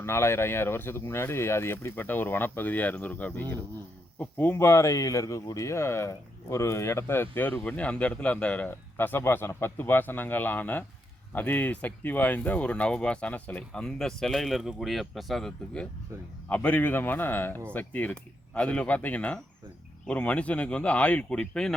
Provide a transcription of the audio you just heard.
4000 5000 வருஷத்துக்கு முன்னாடி அது எப்படிப்பட்ட ஒரு வனப்பகுதியாக இருந்திருக்கும் அப்படிங்கிறது. இப்போ பூம்பாறையில் இருக்கக்கூடிய ஒரு இடத்த தேர்வு பண்ணி அந்த இடத்துல அந்த தசபாசனம் 10 பாசனங்களான அதி சக்தி வாய்ந்த ஒரு நவபாசன சிலை. அந்த சிலையில் இருக்கக்கூடிய பிரசாதத்துக்கு அபரிவிதமான சக்தி இருக்குது. அதில் பார்த்தீங்கன்னா ஒரு மனுஷனுக்கு வந்து ஆயுள் கூடி. இப்பயும்.